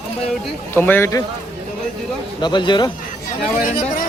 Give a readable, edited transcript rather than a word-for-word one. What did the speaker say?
91 00. 52.